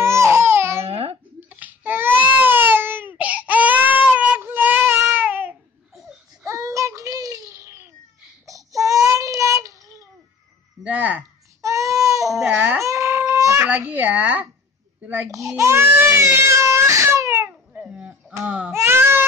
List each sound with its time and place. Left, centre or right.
0.0 s baby cry: right
1.5 s baby cry: right
6.4 s child singing: right
7.5 s baby cry: right
8.5 s child singing: right
10.8 s a sound: right
11.6 s baby cry: right
12.4 s baby cry: right
12.8 s a sound: right
13.7 s a sound: right
15.3 s baby cry: right
17.5 s dog: right
18.7 s a sound: right